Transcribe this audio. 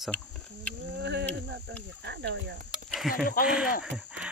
Sao? Nó tôi gì cá đâu vậy?